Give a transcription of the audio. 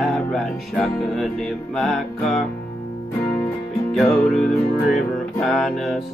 Riding shotgun in my car. We go to the river, find us.